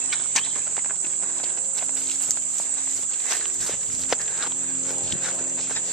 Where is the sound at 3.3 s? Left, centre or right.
Centre.